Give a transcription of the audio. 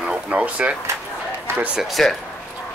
No, no, sit. Good sit. Sit.